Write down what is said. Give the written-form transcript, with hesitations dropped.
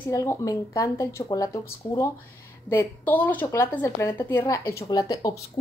Decir algo, me encanta el chocolate oscuro. De todos los chocolates del planeta Tierra, el chocolate oscuro.